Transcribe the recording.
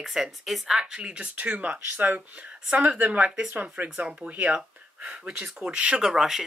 Sense. It's actually just too much. So some of them, like this one, for example, here, which is called Sugar Rush.